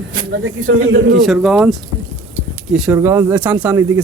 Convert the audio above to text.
কিশোরগঞ্জ, কিশোরগঞ্জ, চান চান এদিকে।